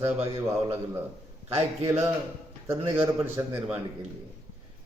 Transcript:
सहभागी व्हावं लागलं. काय केलं तर नगर परिषद निर्माण केली.